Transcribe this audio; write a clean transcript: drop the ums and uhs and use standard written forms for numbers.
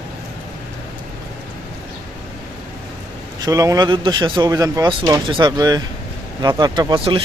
শোলা মুলাদির উদ্দেশ্যে আছে অভিযান 5, লঞ্চটি ছাড়বে রাত 8টা 45।